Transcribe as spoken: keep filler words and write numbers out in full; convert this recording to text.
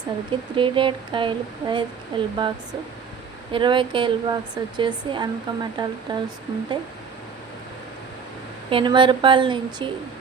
సరికి three date కాయలు పదహైదు కాయల బాక్స్, ఇరవై కాయల బాక్స్ వచ్చేసి అనకమెటాలు చూసుకుంటే ఎనభై రూపాయల నుంచి.